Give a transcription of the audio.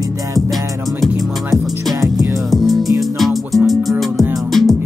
That bad, I'ma keep my life on track, yeah. And you know I'm with my girl now.